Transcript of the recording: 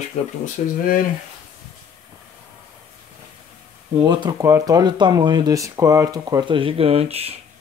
Acho que dá pra vocês verem. Um outro quarto, olha o tamanho desse quarto, o quarto é gigante.